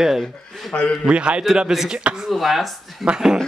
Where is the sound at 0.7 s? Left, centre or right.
Left.